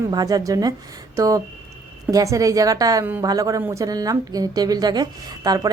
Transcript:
ভাজার জন্যে। তো গ্যাসের এই জায়গাটা ভালো করে মুছে নিলাম টেবিলটাকে। তারপরে।